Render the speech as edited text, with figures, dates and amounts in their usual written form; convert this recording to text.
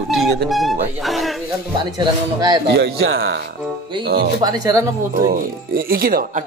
Budi ngeten iki lho, Mas. Iya, kuwi kan tumpakane jaran ngono kae to. Iya. Kuwi iki tumpakane jaran apa kudu iki? Iki to.